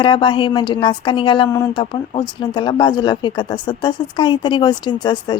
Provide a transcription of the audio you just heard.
खराब आहे म्हणजे नासका निघाला म्हणून तर आपण उचलून त्याला बाजूला फेकत असतो. तसंच काहीतरी गोष्टींचं असतं.